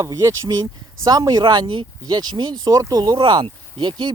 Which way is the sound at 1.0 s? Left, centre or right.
Right.